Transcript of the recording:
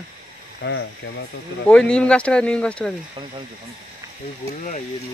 হ্যাঁ, ক্যামেরা তো। ওই নিম গাছটা, নিম গাছটা। ওই বললো না।